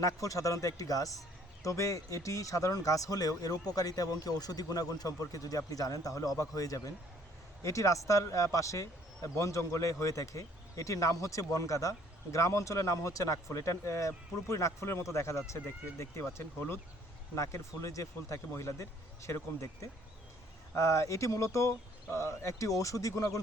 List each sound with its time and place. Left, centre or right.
0.0 s speech: left
17.3 s speech: left